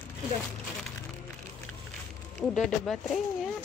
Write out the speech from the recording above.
Udah. Udah ada baterainya.